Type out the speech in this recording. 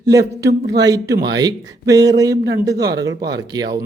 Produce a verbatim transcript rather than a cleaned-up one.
ലെഫ്റ്റും റൈറ്റുമായി വേറെയും രണ്ട് കാറുകൾ പാർക്ക് ചെയ്യാവുന്ന.